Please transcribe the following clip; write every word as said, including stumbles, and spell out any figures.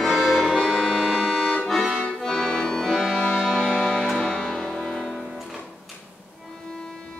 (no speech)